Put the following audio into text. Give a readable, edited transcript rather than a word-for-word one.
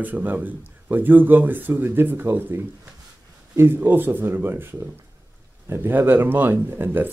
Shalom. What you're going through, the difficulty, is also from the Ribbono Shel Olam. And if you have that in mind, and that's